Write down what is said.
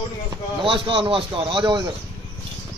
नमस्कार, नमस्कार, आ जाओ इधर।